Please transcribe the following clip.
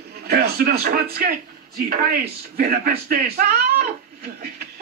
Hörst du das, Fatzke? Sie weiß, wer der Beste ist. Hör auf!